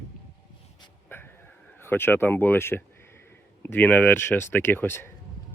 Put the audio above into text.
Хоча там були ще дві наверше з таких ось.